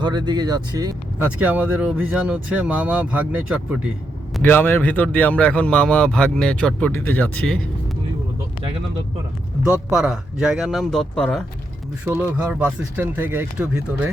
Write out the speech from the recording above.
ঘরের দিকে যাচ্ছি। আজকে আমাদের অভিযান হচ্ছে মামা ভাগ্নে চটপটি। গ্রামের ভিতর দিয়ে আমরা এখন মামা ভাগ্নে চটপটিতে যাচ্ছি। জায়গার নাম দত্তপাড়া। দত্তপাড়া, জায়গার নাম দত্তপাড়া। 16 ঘর বাস স্ট্যান্ড থেকে একটু ভিতরে।